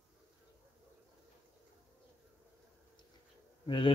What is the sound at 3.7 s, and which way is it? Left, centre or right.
Speech, left.